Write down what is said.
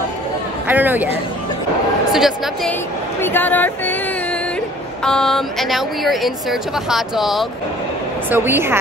I don't know yet. So just an update, we got our food. And now we are in search of a hot dog. So we